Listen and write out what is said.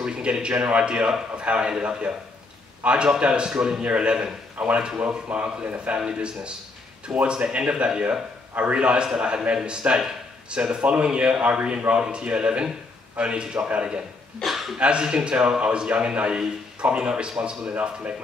We can get a general idea of how I ended up here. I dropped out of school in year 11. I wanted to work with my uncle in a family business. Towards the end of that year, I realized that I had made a mistake. So the following year, I re-enrolled into year 11, only to drop out again. As you can tell, I was young and naive, probably not responsible enough to make my